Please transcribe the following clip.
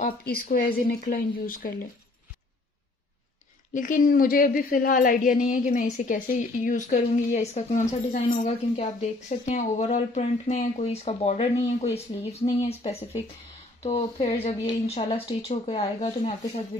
आप इसको as a neckline use कर लें। लेकिन मुझे अभी फ़िलहाल आइडिया नहीं है कि मैं इसे कैसे यूज़ करूँगी या इसका कौन सा डिज़ाइन होगा, क्योंकि आप देख सकते हैं ओवरऑल प्रिंट में कोई इसका बॉर्डर नहीं है, कोई स्लीव्स नहीं है स्पेसिफिक। तो फिर जब ये इंशाल्लाह स्टिच होकर आएगा तो मैं आपके साथ।